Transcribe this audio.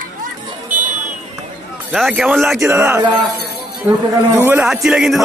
দাদা কেমন লাগছে দাদা? দু গোলে হারছিলে কিন্তু।